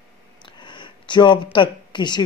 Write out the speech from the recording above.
जो अब तक किसी।